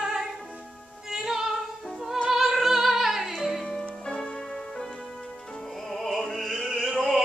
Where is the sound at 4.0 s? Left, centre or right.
Left.